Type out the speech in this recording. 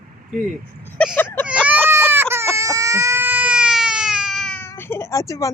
কি? আচ্ছা।